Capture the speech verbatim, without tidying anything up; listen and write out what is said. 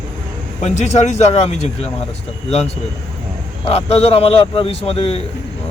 पंचेचाळीस जागा आम्ही जिंकल्या महाराष्ट्रात विधानसभेला. पण आता जर आम्हाला अठरा वीसमध्ये.